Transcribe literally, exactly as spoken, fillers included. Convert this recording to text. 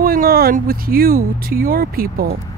Going on with you to your people?